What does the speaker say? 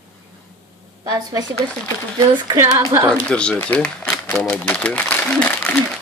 Пап, спасибо, что ты купил с крабом. Так, держите, помогите.